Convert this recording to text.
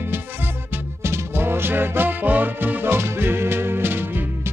Może do portu, do Gdyni.